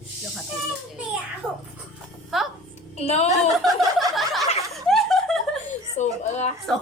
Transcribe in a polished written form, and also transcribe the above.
Look at it. Huh? No. So.